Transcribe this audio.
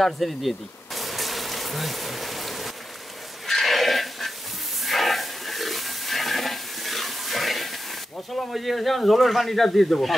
দারচিনি দিয়ে দিই। মশলা মজিয়ে গেছে, এখন ঝোলের পানিটা দিয়ে দেবো।